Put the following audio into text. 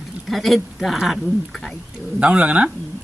তারে দারুণ খাইতে। দারুণ লাগে না?